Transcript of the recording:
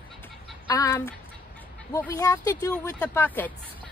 What we have to do with the buckets,